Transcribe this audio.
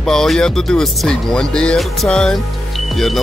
But all you have to do is take one day at a time.